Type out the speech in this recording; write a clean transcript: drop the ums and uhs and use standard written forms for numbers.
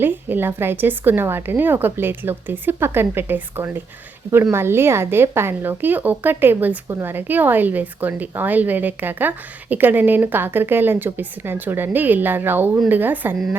ఇలా ఫ్రై చేసుకున్న వాటిని ఒక ప్లేట్లోకి తీసి పక్కన పెట్టేసుకోండి. ఇప్పుడు మళ్ళీ అదే ప్యాన్లోకి 1 టేబుల్ స్పూన్ వరకు ఆయిల్ వేసుకోండి. ఆయిల్ వేడెక్కాక ఇక్కడ నేను కాకరకాయలను చూపిస్తున్నాను చూడండి. ఇలా రౌండ్గా సన్న